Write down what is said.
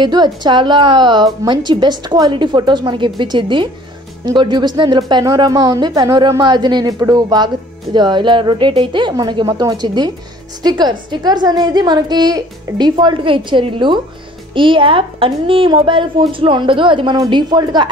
అది చాలా మంచి best quality photos మనకి ఇప్పించింది. ఇంకోటి చూపిస్తుంది, అందులో పెనోరమా ఉంది. పెనోరమా అది నేను ఇప్పుడు బాగా ఇలా రొటేట్ అయితే మనకి మొత్తం వచ్చింది. స్టిక్కర్స్ అనేది మనకి డిఫాల్ట్గా ఇచ్చారు ఇల్లు. ఈ యాప్ అన్ని మొబైల్ ఫోన్స్లో ఉండదు, అది మనం డిఫాల్ట్గా.